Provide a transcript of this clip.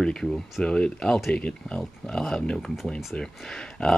Pretty cool. So I'll take it. I'll have no complaints there.